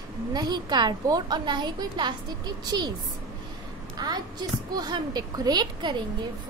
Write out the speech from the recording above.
नहीं कार्डबोर्ड और ना ही कोई प्लास्टिक की चीज़। आज जिसको हम डेकोरेट करेंगे।